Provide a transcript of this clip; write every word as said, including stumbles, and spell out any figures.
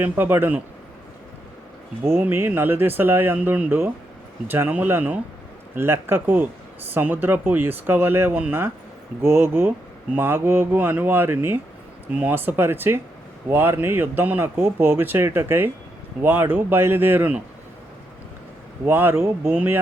విడిపింపబడును. భూమి నలుదిశలయందుండు జనములను లెక్కకు సముద్రపు ఇసుకవలె ఉన్న గోగు మాగోగు అనువారిని మోసపరిచి వారిని యుద్ధమునకు పోగుచేయుటకై వాడు బయలుదేరును. వారు భూమి.